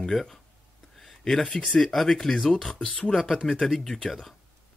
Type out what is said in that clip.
Longueur et la fixer avec les autres sous la pâte métallique du cadre.